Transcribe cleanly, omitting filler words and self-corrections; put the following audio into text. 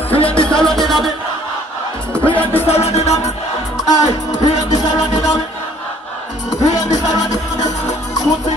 Play this a running on me. Play this a running on me. Aye, play this a running on me. Play this a running on me.